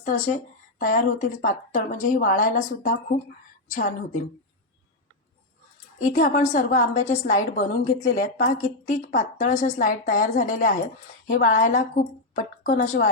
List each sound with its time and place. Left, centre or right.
0.0 s a woman's voice: left
6.0 s a woman's voice: left